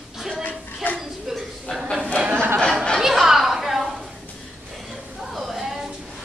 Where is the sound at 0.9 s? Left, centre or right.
Centre.